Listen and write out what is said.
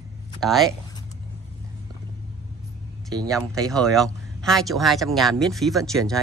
Đấy. Thì anh em thấy hời không? 2.200.000 miễn phí vận chuyển cho.